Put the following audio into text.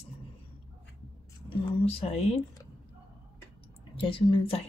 Vamos ahí. Ya es un mensaje.